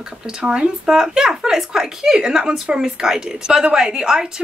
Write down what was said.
A couple of times, but yeah, I feel like it's quite cute, and that one's from Missguided. By the way, the item